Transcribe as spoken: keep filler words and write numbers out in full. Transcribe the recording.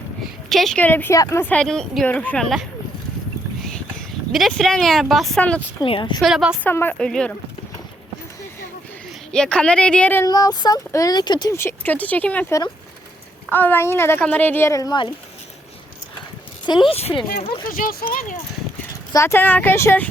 Keşke öyle bir şey yapmasaydım diyorum şu anda. Bir de fren yani bassam da tutmuyor. Şöyle bassam bak ölüyorum. Ya kamerayı diğer elime alsam öyle de kötü kötü çekim yapıyorum. Ama ben yine de kamerayı diğer elime alayım. Senin hiç frenin yok. Telefon kırıcı olsa var ya. Zaten arkadaşlar.